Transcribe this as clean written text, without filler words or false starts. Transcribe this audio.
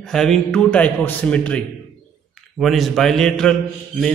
Having two type of symmetry. One is bilateral, means